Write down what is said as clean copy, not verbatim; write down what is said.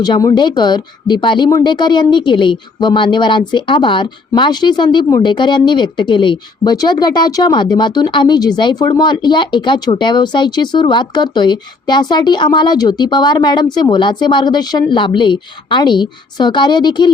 पूजा मुंडेकर, दीपाली मुंडेकर यांनी केले व मान्यवरांचे आभार माश्री संदीप मुंडेकर यांनी व्यक्त केले. बचत गटाच्या माध्यमातून आम्ही जिजाई फूड मॉल या एका छोट्या व्यवसायाची सुरुवात करतोय. त्यासाठी आम्हाला ज्योती पवार मॅडमचे मोलाचे मार्गदर्शन लाभले आणि सहकार्य देखील.